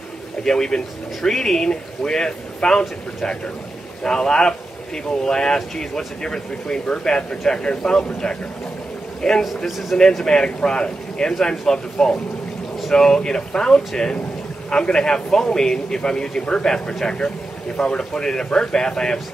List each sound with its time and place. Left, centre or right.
0.4 s speech: centre
4.0 s speech: centre
9.2 s speech: centre
10.2 s speech: centre